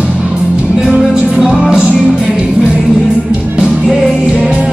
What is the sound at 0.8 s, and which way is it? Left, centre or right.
Music, right.